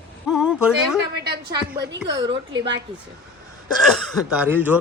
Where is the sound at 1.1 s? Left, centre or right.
Right.